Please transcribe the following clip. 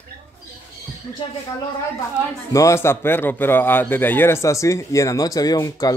Mucha que calor hay, va. No, está perro, pero desde ayer está así y en la noche había un calor.